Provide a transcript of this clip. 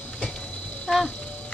Ah.